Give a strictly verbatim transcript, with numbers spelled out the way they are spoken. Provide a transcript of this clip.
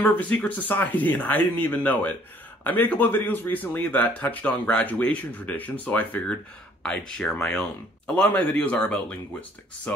Member of a secret society and I didn't even know it. I made a couple of videos recently that touched on graduation traditions, so I figured I'd share my own. A lot of my videos are about linguistics, so.